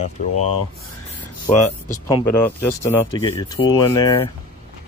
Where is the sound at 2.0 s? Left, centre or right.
Centre.